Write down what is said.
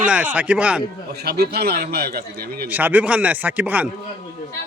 না, সাকিব খান। ও সাবিব খান আর নায়ক আছে, আমি জানি। সাবিব খান না, সাকিব খান।